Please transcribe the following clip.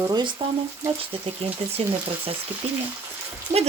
Стане. Бачите, такий інтенсивний процес кипіння. Ми